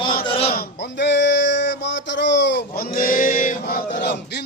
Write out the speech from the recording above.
বন্দে মাতরম, বন্দে মাতরম।